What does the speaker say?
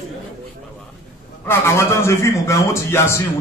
Àwọn tó ń ṣe fíìmù gan wọ́n ti ya sí.